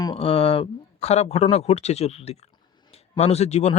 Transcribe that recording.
খারাপ ঘটনা ঘটছে চতুর্দিকে, মানুষের জীবন।